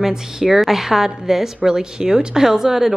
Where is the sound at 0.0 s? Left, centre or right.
Centre.